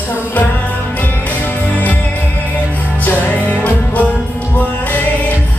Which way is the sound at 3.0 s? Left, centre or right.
Left.